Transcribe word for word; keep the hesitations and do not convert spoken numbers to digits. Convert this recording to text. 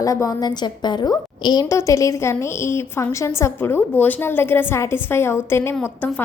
బాగుందని చెప్పారు. ఏంటో తెలియదు కానీ ఈ ఫంక్షన్స్ అప్పుడు భోజనాల దగ్గర సాటిస్ఫై అవుతేనే మొత్తం.